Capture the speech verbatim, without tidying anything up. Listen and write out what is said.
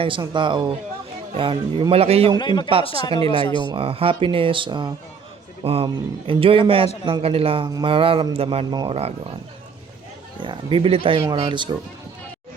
Isang tao, yan, yung malaki yung impact sa kanila, yung ah, happiness, ah, um, enjoyment ng kanilang mararamdaman, mga Oragon. Yan, bibili tayo, mga Oragon, let's go.